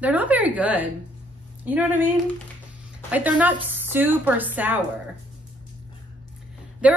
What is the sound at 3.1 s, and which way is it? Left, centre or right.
Speech, centre.